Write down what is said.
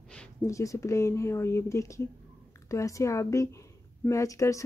नीचे से प्लेन है और ये भी देखिए। तो ऐसे आप भी मैच कर।